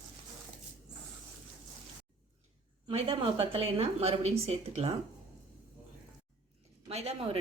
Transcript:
மைதா மாவு பத்தலைன்னா மறுபடியும் சேர்த்துக்கலாம். மைதா மாவு.